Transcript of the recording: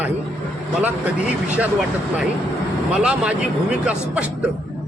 नाही, मला कधीही विषाद वाटत नाही. मला माझी भूमिका स्पष्ट.